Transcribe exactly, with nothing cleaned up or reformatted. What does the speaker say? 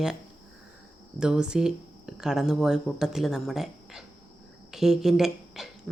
ദോസി കടന്നുപോയ കൂട്ടത്തിൽ നമ്മുടെ കേക്കിന്റെ.